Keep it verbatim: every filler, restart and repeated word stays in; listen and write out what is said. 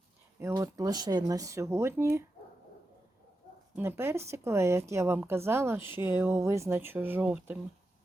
І от лише на сьогодні не персикове, як я вам казала, що я його визначу жовтим.